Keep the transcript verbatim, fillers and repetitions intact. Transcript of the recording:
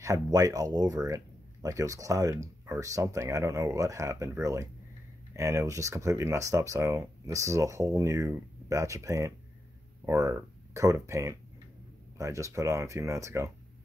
Had white all over it, like it was clouded or something. I don't know what happened really. And it was just completely messed up. So this is a whole new batch of paint, or coat of paint, that I just put on a few minutes ago.